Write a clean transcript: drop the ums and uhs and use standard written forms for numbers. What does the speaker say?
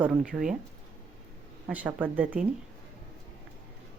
करून घेऊया अशा पद्धतीने.